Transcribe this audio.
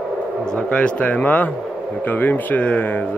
האזעקה הסתיימה, מקווים שזה